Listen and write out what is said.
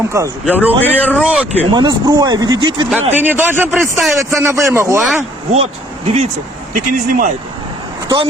Вам кажу. Я говорю, убери руки. У мене зброя, відійдіть від мене. Так Ты не должен представиться на вимогу, а? Вот, дивіться, тільки не знімайте. Кто?